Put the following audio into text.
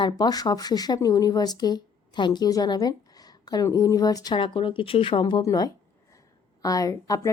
তারপর সবশেষে আপনি ইউনিভার্সকে thank you জানাবেন, কারণ ইউনিভার্স ছাড়া কোনো কিছুই সম্ভব নয়। আর আপনার